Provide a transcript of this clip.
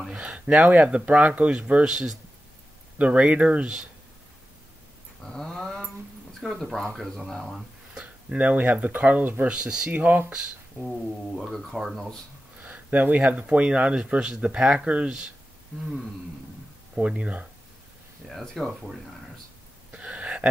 Now we have the Broncos versus the Raiders. Let's go with the Broncos on that one. And then we have the Cardinals versus the Seahawks. Ooh, I'll go Cardinals. Then we have the 49ers versus the Packers. 49. Yeah, let's go with 49ers.